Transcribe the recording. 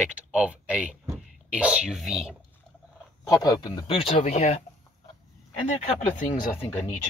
Of a SUV. Pop open the boot over here, and there are a couple of things I think I need to